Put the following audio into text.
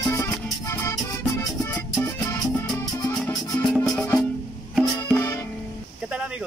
¿Qué tal, amigos?